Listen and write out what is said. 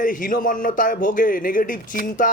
হীনমন্যতায় ভোগে, নেগেটিভ চিন্তা।